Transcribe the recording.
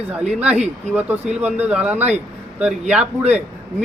झाली नाही किंवा तो सीलबंद झाला नाही तर यापुढे मी.